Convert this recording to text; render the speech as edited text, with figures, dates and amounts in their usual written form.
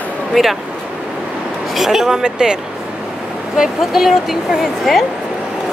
Mira. Ahí lo va a meter. Do I put the little thing for his head?